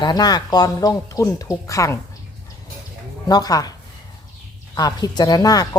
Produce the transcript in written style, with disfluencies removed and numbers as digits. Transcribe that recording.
ารณาก่อนลงทุนทุกครั้ง เนาะค่ะ พิจารณา